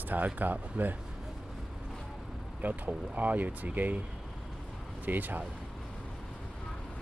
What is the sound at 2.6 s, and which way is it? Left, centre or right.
Speech, right.